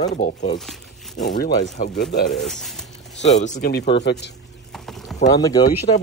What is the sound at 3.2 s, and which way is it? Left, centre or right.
Speech, left.